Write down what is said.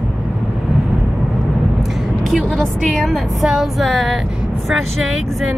Cute little stand that sells fresh eggs and